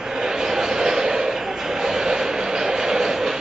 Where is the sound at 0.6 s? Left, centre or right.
Right.